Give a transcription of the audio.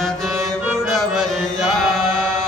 దేవుడవయ్యా.